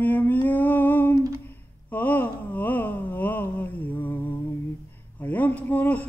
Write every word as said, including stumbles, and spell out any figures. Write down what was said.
Yom Yom Ayom Ayom.